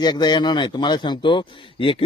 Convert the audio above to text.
एकदा येणार नाही. तुम्हाला सांगतो.